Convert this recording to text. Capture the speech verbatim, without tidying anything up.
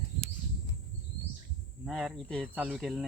नाही यार, इथे हे चालू केलं नाही.